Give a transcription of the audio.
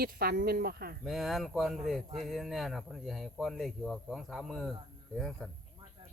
คิดฝันแม่นบ่ค่ะ แม่นก่อนเลขที่แน่น่ะเพิ่นสิให้ก่อนเลขสิออก2-3มื้อเป็นจังซั่น